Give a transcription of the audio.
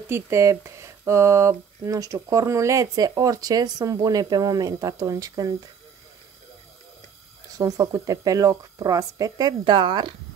Gătite, nu știu, cornulețe, orice, sunt bune pe moment atunci când sunt făcute pe loc proaspete, dar